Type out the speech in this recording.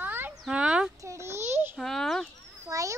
हाँ। 3 हाँ। 5।